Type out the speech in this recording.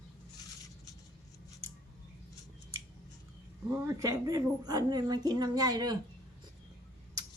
โอ้แซ่บด้วยลูกอันนี้มากินน้ำยายเลย